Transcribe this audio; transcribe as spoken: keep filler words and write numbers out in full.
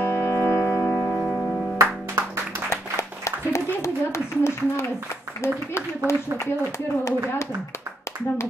С этой песни когда-то все начиналось. За эту песню я получила первого, первого лауреата. Давно.